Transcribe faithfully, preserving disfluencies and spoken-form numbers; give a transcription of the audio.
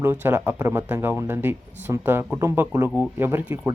చాలా అప్రమత్తంగా ఉండండి. సొంత కుటుంబకులకు ఎవరికి కూడా.